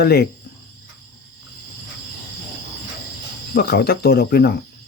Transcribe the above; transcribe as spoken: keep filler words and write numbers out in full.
เลข ว่าเขาจักตัวดอกพี่น้อง